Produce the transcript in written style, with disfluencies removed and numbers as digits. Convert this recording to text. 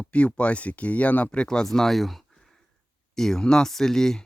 Пів пасіки. Я, наприклад, знаю і в нас в селі.